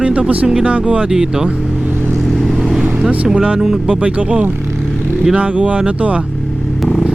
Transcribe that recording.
Rin tapos yung ginagawa dito. Tapos simula nung nagbabike ako, ginagawa na to ah.